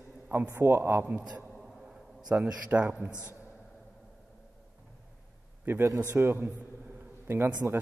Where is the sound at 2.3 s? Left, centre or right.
Centre.